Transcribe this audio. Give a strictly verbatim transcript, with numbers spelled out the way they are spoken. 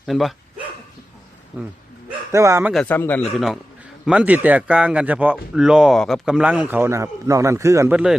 แม่นบ่ อืม แต่ว่ามันก็ซ้ำกันแหละพี่น้อง มันที่แตกต่างกันเฉพาะล้อกับกำลังของเขานะครับ นอกนั้นคือกันเบิดเลย